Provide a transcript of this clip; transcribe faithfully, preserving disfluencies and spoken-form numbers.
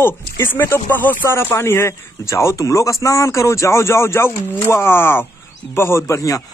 इसमें तो बहुत सारा पानी है, जाओ तुम लोग स्नान करो, जाओ जाओ जाओ। वाह बहुत बढ़िया।